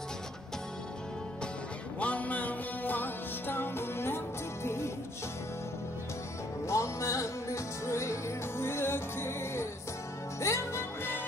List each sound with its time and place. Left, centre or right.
2.0 s music: left
6.7 s music: left